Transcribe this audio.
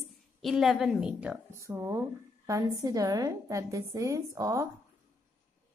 11 meter. So consider that this is of